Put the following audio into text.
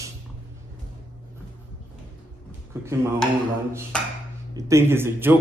Cooking my own lunch. You think it's a joke?